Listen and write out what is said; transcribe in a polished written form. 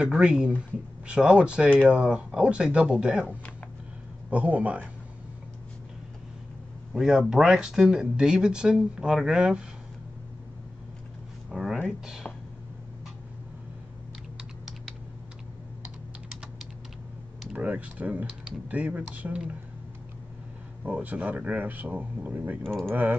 The green. So I would say double down. But who am I? We got Braxton Davidson autograph. All right. Braxton Davidson. Oh, it's an autograph, so let me make note of that.